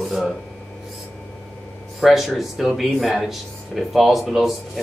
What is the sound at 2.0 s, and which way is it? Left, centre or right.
Speech, centre.